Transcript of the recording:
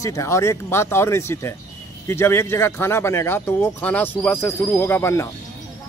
निश्चित है। और एक बात और निश्चित है कि जब एक जगह खाना बनेगा तो वो खाना सुबह से शुरू होगा बनना।